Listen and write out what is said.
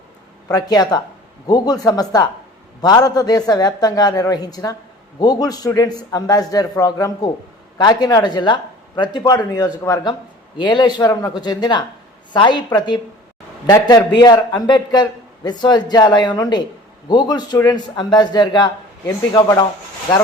ప్రఖ్యాత గూగుల్ సంస్థ భారతదేశ వ్యాప్తంగా నిర్వహించిన Google students ambassador ప్రోగ్రాంకు కాకినాడ జిల్లా ప్రత్తిపాడు నియోజకవర్గం ఏలేశ్వరంనకు చెందిన సాయి ప్రతీప్ డాక్టర్ బిఆర్ అంబేద్కర్ విశ్వవిద్యాలయం నుండి గూగుల్ స్టూడెంట్స్ అంబాసిడర్గా ఎంపికవ్వడం.